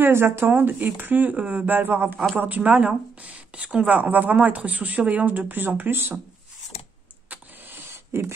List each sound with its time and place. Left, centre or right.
0.0 s speech: right
1.3 s speech: right
2.3 s a woman's voice: right
7.2 s vehicle: right